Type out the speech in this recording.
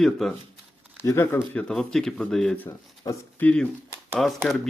Конфета. Яка конфета? В аптеке продається. Аспірин. Аскорбін.